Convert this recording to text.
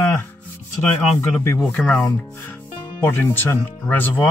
Today I'm going to be walking around Boddington Reservoir.